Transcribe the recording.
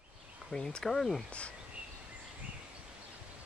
Queen's Gardens.